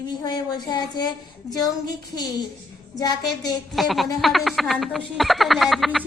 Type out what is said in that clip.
হয়ে বসে আছে জঙ্গি ক্ষীর, যাকে দেখলে মনে হবে শান্তশিষ্ট ল্যাজবিশিষ্ট।